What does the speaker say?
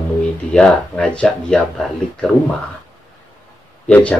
Dia, ngajak dia balik ke rumah, ya.